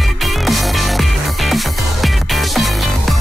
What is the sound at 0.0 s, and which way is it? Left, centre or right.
Music, centre.